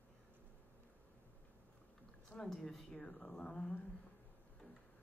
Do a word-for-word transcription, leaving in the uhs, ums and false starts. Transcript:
So I'm gonna do a few alone.